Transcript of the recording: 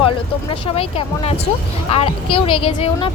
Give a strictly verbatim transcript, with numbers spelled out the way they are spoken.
বলো তোমরা সবাই কেমন আছো? আর কেউ রেগে যেও না।